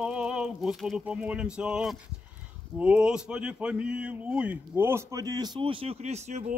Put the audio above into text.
Господу помолимся. Господи, помилуй. Господи Иисусе Христе.